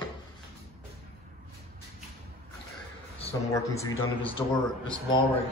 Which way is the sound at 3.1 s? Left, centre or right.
Centre.